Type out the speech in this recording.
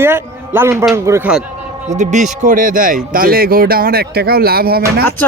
লালন পালন করে খাক। যদি 20 করে দেয় তাহলে এই গরুটা আমার এক টাকাও লাভ হবে না। আচ্ছা।